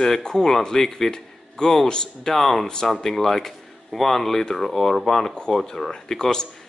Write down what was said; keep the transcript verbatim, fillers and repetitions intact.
Uh, coolant liquid goes down something like one liter or one quarter, because.